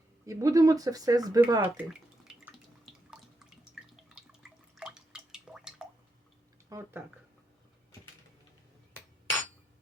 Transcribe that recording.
І будемо це все збивати. Отак.